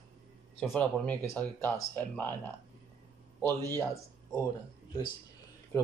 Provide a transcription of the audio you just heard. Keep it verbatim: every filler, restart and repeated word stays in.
Si fuera por mí, que salga cada semana. O días, horas, yo qué sé. Pero